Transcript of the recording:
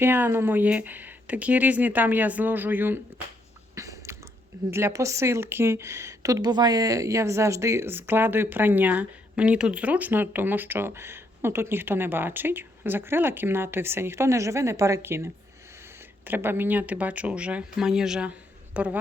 Піано моє, такі різні там я зложую для посилки. Тут буває, я завжди складую прання. Мені тут зручно, тому що, ну, тут ніхто не бачить. Закрила кімнату і все, ніхто не живе, не перекине. Треба міняти, бачу, вже маніжа порвала.